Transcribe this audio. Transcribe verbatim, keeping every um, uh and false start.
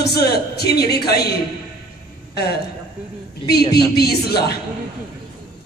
不是 Team Elite 可以，呃，B B B 是不是啊？